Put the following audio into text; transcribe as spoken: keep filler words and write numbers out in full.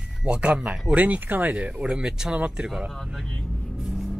わかんない。俺に聞かないで。俺めっちゃなまってるから。